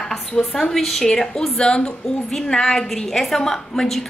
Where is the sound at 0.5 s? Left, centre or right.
Centre.